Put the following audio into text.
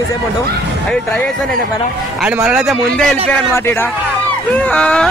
సేపు ఉంటాం. అవి ట్రై చేస్తాను నేను పైన. అండ్ మనలైతే ముందే వెళ్ళిపోయారు అనమాట ఇక్కడ.